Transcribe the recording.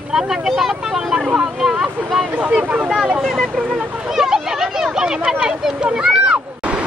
Rata keta lepon laku hau ya, asli bae.